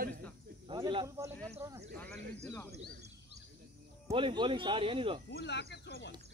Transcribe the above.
Bowling bowling sir, ಏನಿದು?